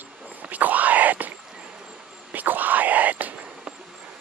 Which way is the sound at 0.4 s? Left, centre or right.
Right.